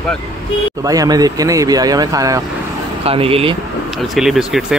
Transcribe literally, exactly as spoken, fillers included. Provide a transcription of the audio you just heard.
बस। तो भाई हमें देख के ना ये भी आ गया हमें खाना खाने के लिए। अब इसके लिए बिस्किट से।